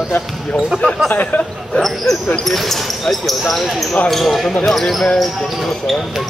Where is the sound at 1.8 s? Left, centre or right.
Centre.